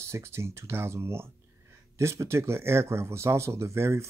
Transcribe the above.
16, 2001. This particular aircraft was also the very